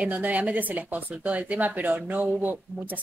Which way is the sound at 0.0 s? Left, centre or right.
Right.